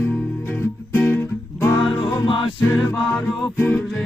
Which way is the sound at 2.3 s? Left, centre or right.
Left.